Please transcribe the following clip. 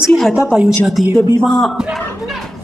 उसकी हाथापाई हो जाती है। तभी वहाँ।